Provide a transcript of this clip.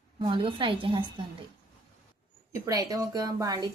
మామూలుగా ఫ్రై చేసేస్తుంది. ఇప్పుడైతే ఒక బాండి.